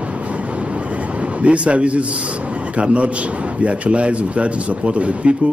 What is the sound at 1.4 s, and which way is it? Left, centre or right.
Speech, right.